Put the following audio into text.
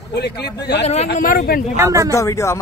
ઓલી ક્લિપ જોજે. વગર વાંકનું મારું પેન્ટ. આ બધો વિડીયો.